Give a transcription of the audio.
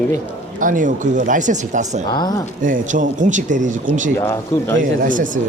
아니요, 그거 라이센스를 땄어요. 아. 네, 저 공식 대리지, 공식. 야, 그 라이센스. 예, 라이센스.